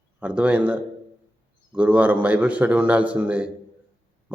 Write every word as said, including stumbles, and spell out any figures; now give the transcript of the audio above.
అర్థమైందా? గురువారం Bible study ఉండాల్సిందే.